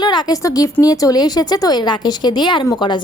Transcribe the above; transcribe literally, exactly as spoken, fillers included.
রাকেশ তো গিফট নিয়ে চলে এসেছে, তো রাকেশকে দিয়ে আরম্ভ করা যাক।